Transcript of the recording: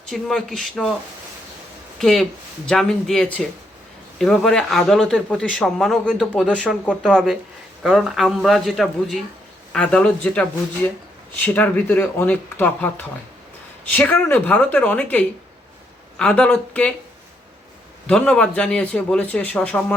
চিন্ময় কৃষ্ণকে জামিন দিয়েছে, এ ব্যাপারে আদালতের প্রতি সম্মানও কিন্তু প্রদর্শন করতে হবে। কারণ আমরা যেটা বুঝি, আদালত যেটা বুঝে, সেটার ভিতরে অনেক তফাৎ হয়। সে কারণে ভারতের অনেকেই আদালতকে ধন্যবাদ জানিয়েছে, বলেছে সসম্মান।